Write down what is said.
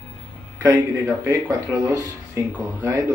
KYP 425, RAE.